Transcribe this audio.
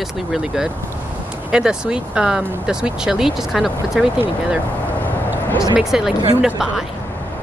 Really good. And the sweet chili just kind of puts everything together. It just makes it like unify.